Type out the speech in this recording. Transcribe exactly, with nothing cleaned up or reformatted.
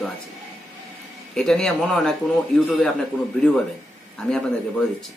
আছে। এটা নিয়ে মনে হয় না কোনো ইউটিউবে আপনার কোনো ভিডিও পাবেন, আমি আপনাদেরকে বলে দিচ্ছি।